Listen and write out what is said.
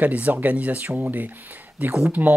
Des organisations, des groupements.